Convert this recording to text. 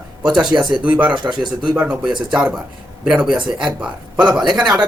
85 আছে দুইবার, 88 আছে দুইবার, 90 আছে চারবার, 92 আছে একবার। ফলাফল এখানে।